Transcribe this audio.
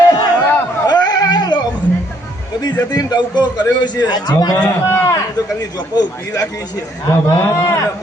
કદી જતીન ટવકો કર્યો છે તો કદી જોપો ઊભી રાખી છે.